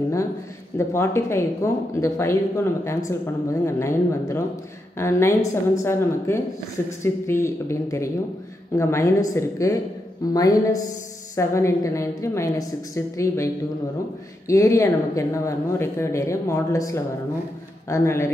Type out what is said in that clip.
இந்த 45க்கும் இந்த 5க்கும் நம்ம கேன்சல் பண்ணும்போது இங்கே 9 வந்துடும். 9 7 ஆர் நமக்கு 63 அப்படின்னு தெரியும். இங்கே மைனஸ் இருக்குது. Minus 7 into 9 3 minus 63 by 2ன்னு வரும். ஏரியா நமக்கு என்ன வரணும்? ரெக்வயர்டு ஏரியா மாடுலஸில் வரணும். அதனால்.